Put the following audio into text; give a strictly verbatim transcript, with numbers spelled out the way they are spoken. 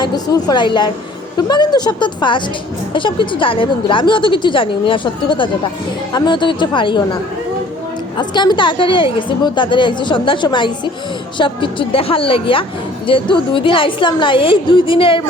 চুল ফরাইলার। টুম্পা কিন্তু সবথেকে ফার্স্ট, এসব কিছু জানে বন্ধুরা। আমি অত কিছু জানি না, সত্যি কথা যেটা, আমি অত কিছু পারিও না। আজকে আমি তাড়াতাড়ি আই গেছি, বহুত তাড়াতাড়ি আইছি, সন্ধ্যার সময় আইছি সব কিছু দেখার লাগিয়া। যেহেতু দুই দিন আইসলাম না, এই দুই দিনের।